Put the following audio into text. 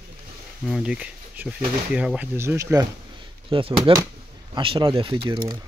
هاديك شوف هذه فيها واحدة زوج ثلاثة، ثلاث علب 10,000 يديروا.